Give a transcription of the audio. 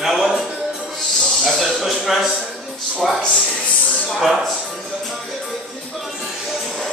Now what? After the push press? Squats. Squats.